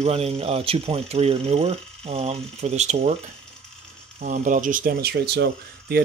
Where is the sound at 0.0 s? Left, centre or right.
Right.